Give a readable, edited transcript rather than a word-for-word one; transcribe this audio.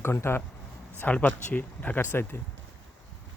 ঘন্টা ছাড় পাচ্ছি ঢাকার চাইতে।